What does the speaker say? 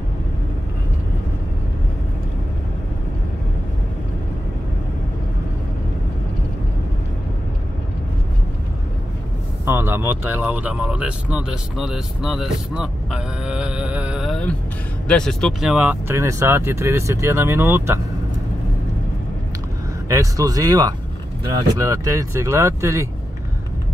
Onda motaj lauda malo desno, desno, desno, desno. 10 stupnjeva, 13 sati i 31 minuta. Ekskluziva, drage gledateljice i gledatelji.